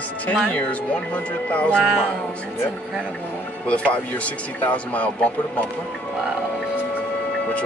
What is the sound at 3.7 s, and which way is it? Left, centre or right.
Speech, left.